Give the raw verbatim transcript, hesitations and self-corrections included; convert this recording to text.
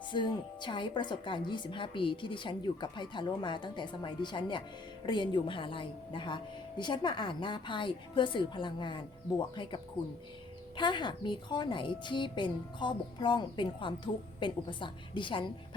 ซึ่งใช้ประสบการณ์ ยี่สิบห้า ปีที่ดิฉันอยู่กับไพ่ทาโร่มาตั้งแต่สมัยดิฉันเนี่ยเรียนอยู่มหาลัยนะคะ ดิฉันมาอ่านหน้าไพ่เพื่อสื่อพลังงานบวกให้กับคุณ ถ้าหากมีข้อไหนที่เป็นข้อบกพร่อง เป็นความทุกข์ เป็นอุปสรรค ดิฉัน